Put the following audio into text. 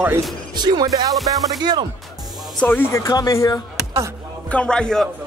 Is she went to Alabama to get him. So he can come in here, come right here.